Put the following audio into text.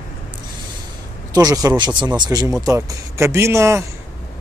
Тоже хороша ціна, скажімо так. Кабіна.